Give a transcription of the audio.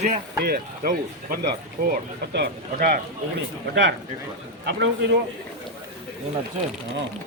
13, 14, 15, 16, 17, 18, 19, 18. આપણે શું કીધું? એમ જ છે. હા.